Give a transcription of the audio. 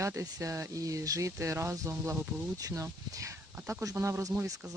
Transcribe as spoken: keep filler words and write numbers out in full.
І жити разом благополучно. А також вона в розмові сказала,